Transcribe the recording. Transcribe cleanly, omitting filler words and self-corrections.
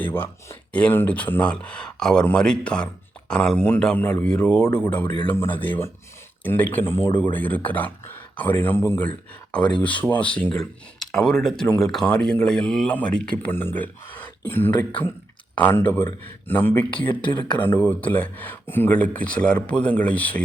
செய்வார். ஏனென்று சொன்னால் அவர் மரித்தார், ஆனால் மூன்றாம் நாள் உயிரோடு கூட அவர் எழும்பின தேவன் இன்றைக்கு நம்மோடு கூட இருக்கிறார். அவரை நம்புங்கள், அவரை விசுவாசியுங்கள், அவரிடத்தில் உங்கள் காரியங்களை எல்லாம் அறிக்கை பண்ணுங்கள். இன்றைக்கும் ஆண்டவர் நம்பிக்கையற்றிருக்கிற அனுபவத்தில் உங்களுக்கு சில அற்புதங்களை செய்து.